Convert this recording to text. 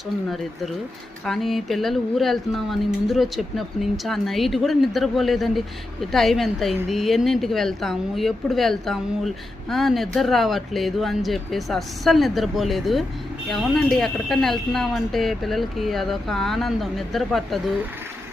ఉన్నారు ఇద్దరు. కానీ పిల్లలు ఊరు వెళ్తున్నామని ముందు రోజు చెప్పినప్పటి నుంచి ఆ నైట్ కూడా నిద్రపోలేదండి. టైం ఎంత అయింది, ఎన్నింటికి వెళ్తాము, ఎప్పుడు వెళ్తాము, నిద్ర రావట్లేదు అని చెప్పేసి అస్సలు నిద్రపోలేదు. ఏమనండి, ఎక్కడికైనా వెళ్తున్నామంటే పిల్లలకి అదొక ఆనందం, నిద్ర పట్టదు.